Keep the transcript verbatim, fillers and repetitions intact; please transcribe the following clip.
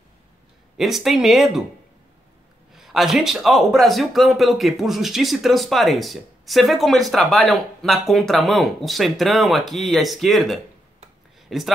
Eles têm medo. A gente, ó, o Brasil clama pelo quê? Por justiça e transparência. Você vê como eles trabalham na contramão? O centrão aqui, a esquerda. Eles trabalham.